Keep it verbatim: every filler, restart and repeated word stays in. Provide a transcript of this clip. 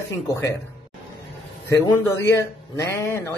Sin coger. Segundo día, nah, no.